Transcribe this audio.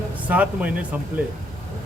7 महिने संपले.